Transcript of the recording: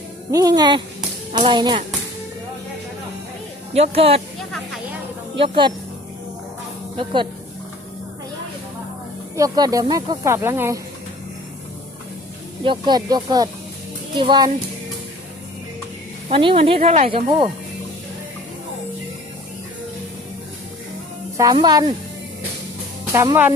นี่ไง อะไรเนี่ย โยเกิร์ต เนี่ยค่ะ ขายแยกอยู่ตรงนี้ โยเกิร์ต โยเกิร์ต ขายแยกอยู่ตรงนี้ โยเกิร์ต เดี๋ยวแม่ก็กลับแล้วไง โยเกิร์ต โยเกิร์ต กี่วัน วันนี้วันที่เท่าไหร่ชมพู่ 3 วัน 3 วัน